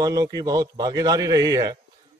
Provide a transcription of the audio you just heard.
की बहुत भागीदारी रही है।